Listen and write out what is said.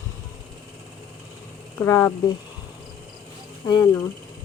Grabe. Ayan o.